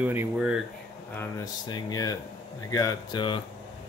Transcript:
Any work on this thing yet. I got